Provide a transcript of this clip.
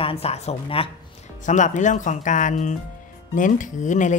การสะสมนะ สำหรับในเรื่องของการ เน้นถือในระ